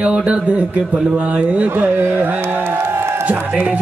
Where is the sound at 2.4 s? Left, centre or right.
Right.